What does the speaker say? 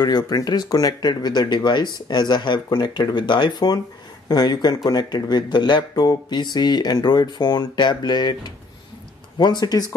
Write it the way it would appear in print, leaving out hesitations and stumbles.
Your printer is connected with the device, as I have connected with the iPhone. You can connect it with the laptop, PC, Android phone, tablet. Once it is